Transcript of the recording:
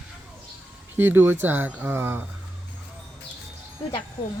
พี่ดูจาก ดูจากผม